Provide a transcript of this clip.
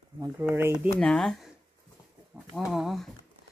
Magre-ready na. Oo.